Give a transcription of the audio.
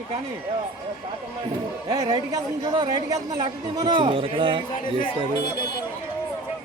కానీ రైట్కి వెళ్తుంది చూడు, రైట్కి వెళ్తున్నా, లెఫ్ట్ తీమను. కూర్చున్నారు అక్కడ చేస్తారు.